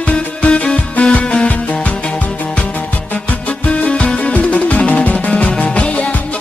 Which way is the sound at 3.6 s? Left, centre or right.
Left.